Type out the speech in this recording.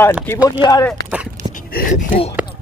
Keep looking at it.